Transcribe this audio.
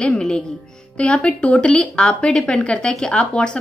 मिलेगी। तो यहाँ पे टोटली आप पे डिपेंड करता है कि आप व्हाट्सएप।